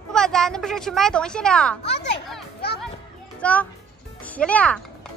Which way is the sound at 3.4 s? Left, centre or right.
Centre.